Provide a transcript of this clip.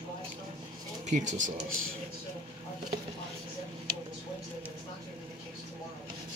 Pizza sauce.